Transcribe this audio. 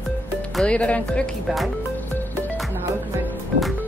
Wil je er een krukje bij? Dan hou ik hem even.